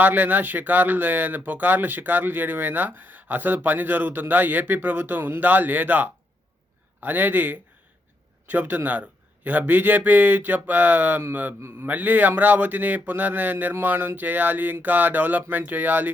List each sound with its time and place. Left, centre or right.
0.0 s speech: right